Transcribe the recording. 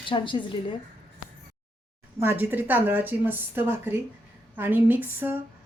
छान शिजलेली आहे. माझी तरी तांदळाची मस्त भाकरी आणि मिक्स.